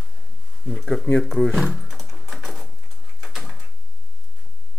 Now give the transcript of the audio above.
Никак не откроешь.